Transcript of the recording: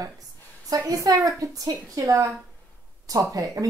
So is there a particular topic? I mean,